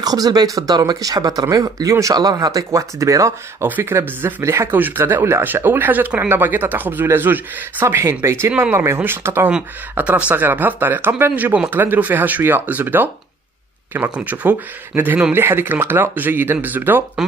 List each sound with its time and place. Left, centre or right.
0.0 s speech: right
3.6 s speech: right
4.6 s speech: right
7.8 s speech: right
8.5 s speech: right
9.9 s speech: centre